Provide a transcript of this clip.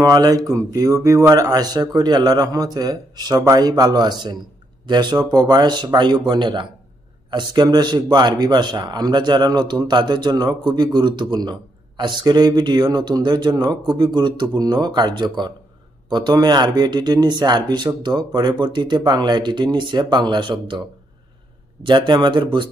আলাইকুম প্রিয় ভিউয়ার, আশা করি আল্লাহর রহমতে সবাই ভালো আছেন। দেশ ও প্রবাস ভাই বোনেরা, আজকে আমরা শিখব আরবি ভাষা। আমরা যারা নতুন তাদের জন্য খুবই গুরুত্বপূর্ণ। আজকের এই ভিডিও নতুনদের জন্য খুবই গুরুত্বপূর্ণ, কার্যকর। প্রথমে আরবি এডিটের নিচে আরবি শব্দ, পরবর্তীতে বাংলা এডিটের নিচে বাংলা শব্দ, যাতে আমাদের বুঝতে।